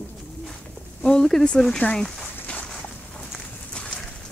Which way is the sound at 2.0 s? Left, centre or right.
Centre.